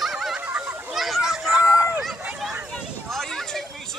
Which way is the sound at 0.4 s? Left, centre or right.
Right.